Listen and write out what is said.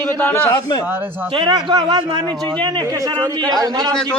साथ में तेरा को आवाज मारनी चाहिए ना केसाराम जी।